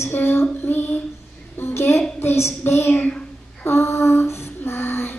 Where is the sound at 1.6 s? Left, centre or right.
Left.